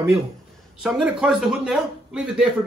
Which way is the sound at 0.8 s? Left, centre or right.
Centre.